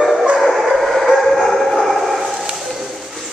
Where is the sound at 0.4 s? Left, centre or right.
Centre.